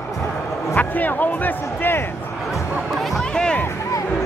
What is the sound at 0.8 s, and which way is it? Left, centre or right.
Speech, left.